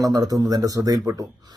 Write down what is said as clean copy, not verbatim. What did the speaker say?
നടത്തുന്നത് എന്റെ ശ്രദ്ധയിൽപ്പെട്ടു.